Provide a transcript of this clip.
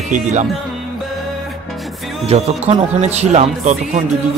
দেখিয়ে দিলাম। যতক্ষণ ওখানে ছিলাম ততক্ষণ দিদি।